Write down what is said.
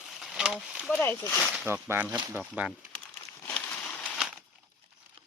เอาบ่ได้สิ ดอกบานครับ ดอกบาน